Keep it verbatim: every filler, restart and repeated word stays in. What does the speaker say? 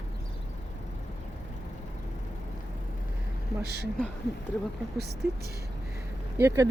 Машина треба пропустити. Яка.